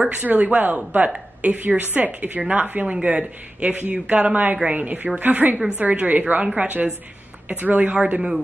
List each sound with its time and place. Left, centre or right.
0.1 s a woman's voice: right
3.6 s speech: right
6.4 s speech: right
7.6 s speech: right
7.9 s speech: right